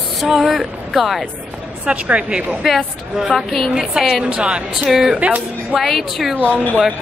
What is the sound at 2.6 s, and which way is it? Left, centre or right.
Speech, centre.